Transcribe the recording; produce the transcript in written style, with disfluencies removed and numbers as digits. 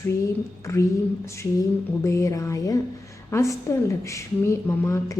ஸ்ரீம் க்ரீம் ஸ்ரீம் குபேராய அஷ்டலக்ஷ்மி மமாக்ரி.